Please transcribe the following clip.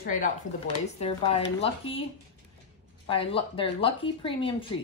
Try it out for the boys. They're by Lucky, they're Lucky Premium Treats.